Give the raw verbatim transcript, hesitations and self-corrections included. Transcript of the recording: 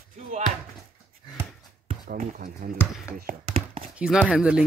Two one. Kamu can handle the pressure. He's not handling.